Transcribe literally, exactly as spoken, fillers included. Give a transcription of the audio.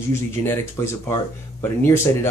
Usually genetics plays a part, but a nearsighted